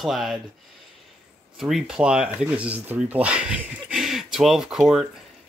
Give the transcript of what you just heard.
Clad 3-ply, I think this is a 3-ply 12 quart.